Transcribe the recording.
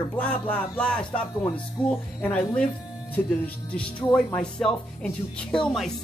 Blah, blah, blah. I stopped going to school and I lived to destroy myself and to kill myself.